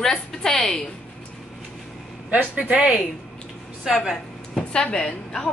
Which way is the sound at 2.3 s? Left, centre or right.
Right.